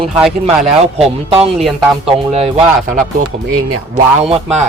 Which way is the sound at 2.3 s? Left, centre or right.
Right.